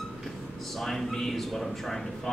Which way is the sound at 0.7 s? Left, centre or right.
Centre.